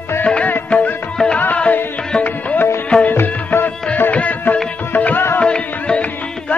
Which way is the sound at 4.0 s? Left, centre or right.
Left.